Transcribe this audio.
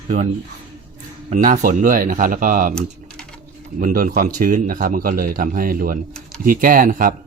คือมันหน้าฝนด้วยนะครับ แล้วก็ มันโดนความชื้นนะครับ มันก็เลยทำให้รวนวิธีแก้นะครับ